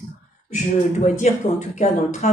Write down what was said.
Je dois dire qu'en tout cas dans le travail